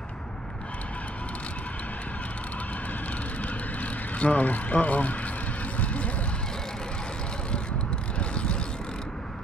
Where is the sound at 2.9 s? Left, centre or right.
Left.